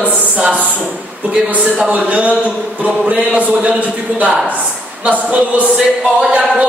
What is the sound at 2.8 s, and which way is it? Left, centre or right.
Music, right.